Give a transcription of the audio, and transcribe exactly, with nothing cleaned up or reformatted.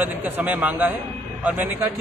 दिन का समय मांगा है और मैंने कहा।